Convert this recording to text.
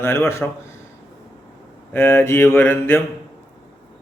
14 വർഷം ജീവപര്യന്തം.